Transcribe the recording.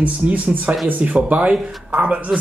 Sneeson-Zeiten jetzt nicht vorbei, aber es ist